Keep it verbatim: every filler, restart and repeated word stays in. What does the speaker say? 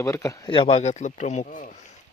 बरं का, या भागातलं प्रमुख.